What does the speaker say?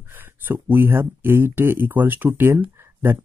So we have 8a equals to 10, that